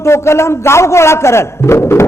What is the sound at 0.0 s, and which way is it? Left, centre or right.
A man's voice, left.